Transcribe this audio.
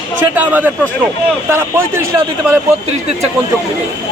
সেটা আমাদের প্রশ্ন। তারা 35 না দিতে পারে, 32 দিচ্ছে কোন যুক্তিতে?